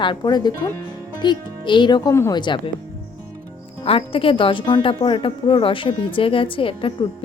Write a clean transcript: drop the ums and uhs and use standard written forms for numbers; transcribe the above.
তারপরে দেখুন ঠিক এই রকম হয়ে যাবে। 8 থেকে 10 ঘন্টা পর এটা পুরো রসে ভিজে গেছে। একটা টুথপিক।